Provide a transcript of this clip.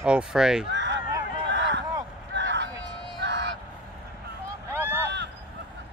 All three.